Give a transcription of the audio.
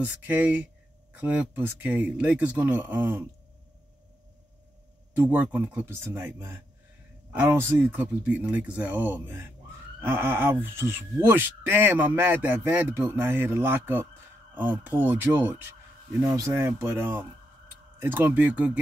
K, Clippers K. Lakers gonna do work on the Clippers tonight, man. I don't see the Clippers beating the Lakers at all, man. I just wish, damn, I'm mad that Vanderbilt not here to lock up Paul George. You know what I'm saying? But it's gonna be a good game.